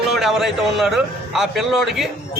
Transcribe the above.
పిల్లోడు ఎవరైతే ఉన్నాడో ఆ పిల్లోడికి.